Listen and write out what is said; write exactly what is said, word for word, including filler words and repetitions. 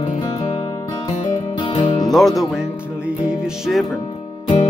Lord, the wind can leave you shivering.